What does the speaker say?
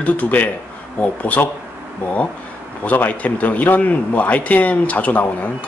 2배, 뭐 보석 아이템 등 이런 뭐 아이템 자주 나오는.